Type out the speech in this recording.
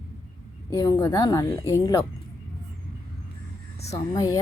இவங்க தான் நல்ல யங்லவ் செம்மையாக.